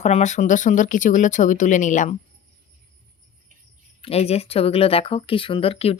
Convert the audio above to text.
এখন আমার সুন্দর সুন্দর কিছুগুলো ছবি তুলে নিলাম। এই যে ছবিগুলো দেখো কি সুন্দর কিউট।